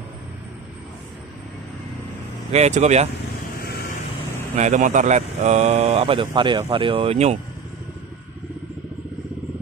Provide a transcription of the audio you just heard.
Oke, cukup ya. Nah, itu motor LED apa itu? Vario, Vario New.